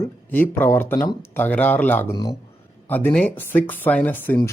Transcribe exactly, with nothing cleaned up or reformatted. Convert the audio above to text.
ഈ പ്രവർത്തനം തകരാറിലാകുന്നു. അതിനെ സിക്ക് സൈനസ് സിൻഡ്രോം.